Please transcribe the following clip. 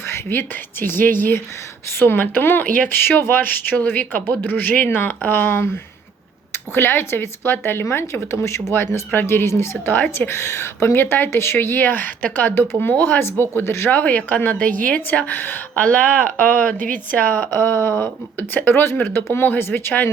Від цієї суми. Тому, якщо ваш чоловік або дружина ухиляються від сплати аліментів, тому що бувають насправді різні ситуації, пам'ятайте, що є така допомога з боку держави, яка надається, але дивіться, це розмір допомоги, звичайно,